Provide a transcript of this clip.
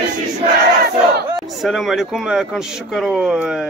السلام عليكم. كنشكروا.